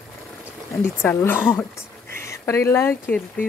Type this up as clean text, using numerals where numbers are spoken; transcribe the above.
And it's a lot, but I like it.